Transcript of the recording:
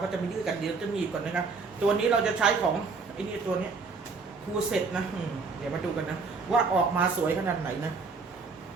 ก็จะมายืดกันเดี๋ยวจะหนีบก่อนนะคะ ตัวนี้เราจะใช้ของไอ้นี่ตัวนี้ คูเซ็ตนะเดี๋ยวมาดูกันนะ ว่าออกมาสวยขนาดไหนนะ